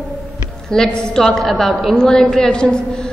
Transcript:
Let's talk about involuntary actions.